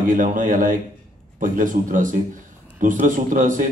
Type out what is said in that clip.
लावणं याला एक पहिलं सूत्र असेल. दुसरं सूत्र असेल.